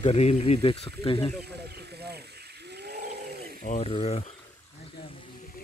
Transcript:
Greenery देख सकते हैं और।